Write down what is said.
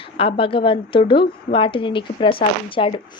ఆ భగవంతుడు వాటిని నీకు ప్రసాదించాడు.